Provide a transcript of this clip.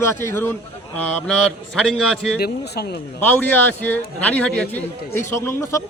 আছে, এই ধরুন আপনার সারেঙ্গা আছে, সংলগ্ন বাউরিয়া আছে, রানীহাটি আছে, এই সংলগ্ন সব।